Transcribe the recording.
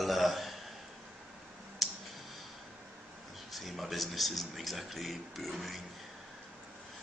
As you can see, my business isn't exactly booming.